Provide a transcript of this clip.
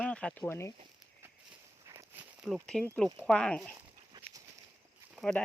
มากค่ะถั่วนี้ ปลูกทิ้งปลูกขว้าง ก็ได้